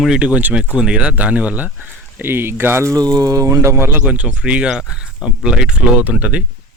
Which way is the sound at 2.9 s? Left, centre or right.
Right.